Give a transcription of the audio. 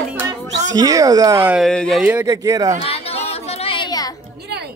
Sí, o sea, de ahí el que quiera. Ah, no, solo ella.